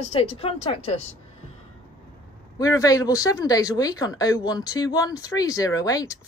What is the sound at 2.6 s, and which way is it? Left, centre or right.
Speech, centre.